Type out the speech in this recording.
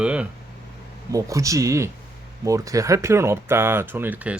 뭐 굳이 뭐 이렇게 할 필요는 없다. 저는 이렇게.